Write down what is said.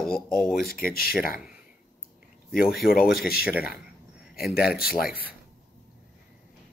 Will always get shit on. He would always get shitted on. And that it's life.